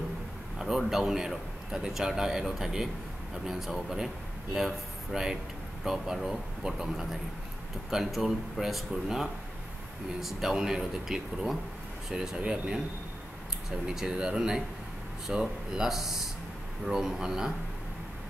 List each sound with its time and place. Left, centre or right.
0.6 s a man's voice: centre
13.7 s a man's voice: centre